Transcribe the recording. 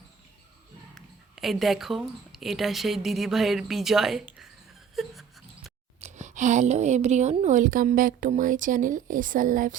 এই দেখো, এটা সেই দিদিভাইয়ের বিজয়। Hello everyone, welcome back to my channel SR life.